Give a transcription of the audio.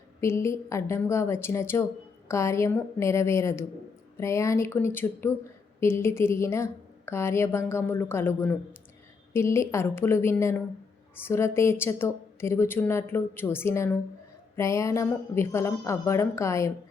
పిల్లి అడ్డముగా వచ్చినచో కార్యము నెరవేరదు. ప్రయాణీకుని చుట్టూ పిల్లి తిరిగిన కార్యభంగములు కలుగును. పిల్లి అరుపులు విన్నను, సురతేచ్ఛతో తిరుగుచున్నట్లు చూసినను ప్రయాణము విఫలం అవ్వడం ఖాయం.